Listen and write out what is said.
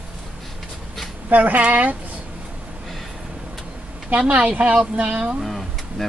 Perhaps. That might help now. Oh, never.